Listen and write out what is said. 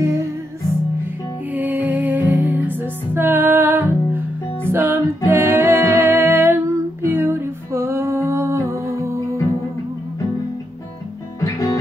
This is the start, something beautiful.